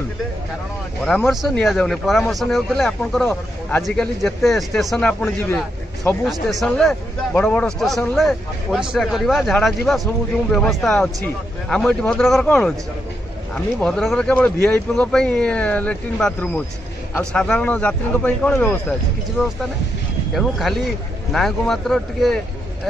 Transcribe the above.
ପରାମର୍ଶ ନିଆଯାଉନି। ପରାମର୍ଶ ନେଉଥିଲେ ଆପଣଙ୍କର ଆଜିକାଲି ଯେତେ ଷ୍ଟେସନ ଆପଣ ଯିବେ, ସବୁ ଷ୍ଟେସନରେ, ବଡ଼ ବଡ଼ ଷ୍ଟେସନରେ ପରିସ୍ରା କରିବା, ଝାଡ଼ା ଯିବା ସବୁ ଯେଉଁ ବ୍ୟବସ୍ଥା ଅଛି। ଆମ ଏଠି ଭଦ୍ରକର କ'ଣ ଅଛି? ଆମେ ଭଦ୍ରକରେ କେବଳ ଭିଆଇପିଙ୍କ ପାଇଁ ଲାଟ୍ରିନ୍ ବାଥରୁମ୍ ଅଛି, ଆଉ ସାଧାରଣ ଯାତ୍ରୀଙ୍କ ପାଇଁ କ'ଣ ବ୍ୟବସ୍ଥା ଅଛି? କିଛି ବ୍ୟବସ୍ଥା ନାହିଁ। ତେଣୁ ଖାଲି ନାଁକୁ ମାତ୍ର ଟିକେ।